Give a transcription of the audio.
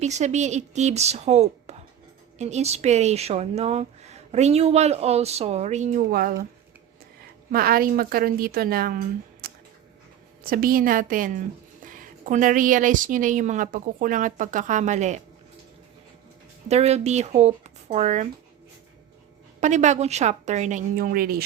Ibig sabihin, it gives hope and inspiration, no? Renewal also, renewal. Maaring magkaroon dito ng, sabihin natin, kung na-realize nyo na yung mga pagkukulang at pagkakamali, there will be hope for panibagong chapter ng inyong relationship.